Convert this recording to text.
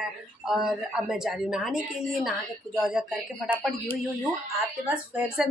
और अब मैं जा रही हूँ नहाने के लिए। नहा के पूजा वूजा करके फटाफट यूँ यूँ यूँ आपके पास फिर से।